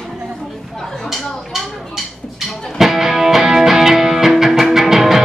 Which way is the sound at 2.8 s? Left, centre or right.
Centre.